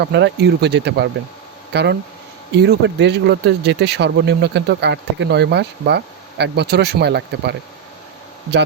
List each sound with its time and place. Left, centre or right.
0.0 s speech: right